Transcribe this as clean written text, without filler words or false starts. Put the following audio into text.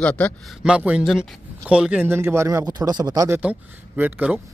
आता है। मैं आपको इंजन खोल के इंजन के बारे में आपको थोड़ा सा बता देता हूँ, वेट करो।